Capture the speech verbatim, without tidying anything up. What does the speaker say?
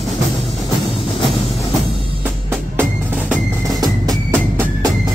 (no speech)